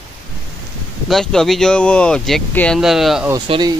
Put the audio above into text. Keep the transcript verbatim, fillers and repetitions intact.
Guys तो अभी जो है वो जैक के अंदर, सॉरी।